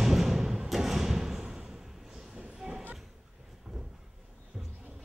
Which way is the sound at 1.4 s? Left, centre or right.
Centre.